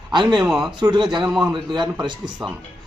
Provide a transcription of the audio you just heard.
అని మేము సూటిగా జగన్మోహన్ రెడ్డి గారిని ప్రశ్నిస్తాము.